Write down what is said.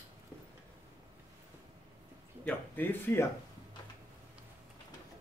Ja, D4.